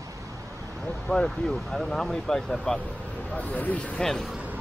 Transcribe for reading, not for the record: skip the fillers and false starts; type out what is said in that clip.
That's quite a few. I don't know how many bikes I bought. Probably at least 10.